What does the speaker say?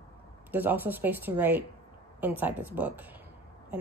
There's also space to write inside this book.